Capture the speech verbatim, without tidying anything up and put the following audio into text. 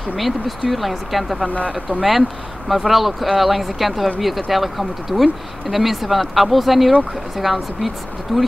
Gemeentebestuur, langs de kanten van het domein, maar vooral ook langs de kanten van wie het uiteindelijk gaat moeten doen. En de mensen van het A B O zijn hier ook. Ze gaan ze biedt de toelichting.